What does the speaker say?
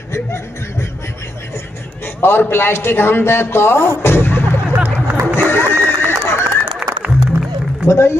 और प्लास्टिक हम दें तो? बताइए।